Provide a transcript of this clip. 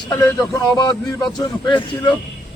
সালে যখন অবাধ নির্বাচন হয়েছিল,